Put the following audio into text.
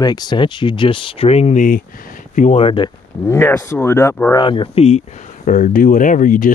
Makes sense. You just string the, if you wanted to nestle it up around your feet or do whatever, you just